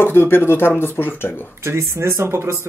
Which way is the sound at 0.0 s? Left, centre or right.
Left.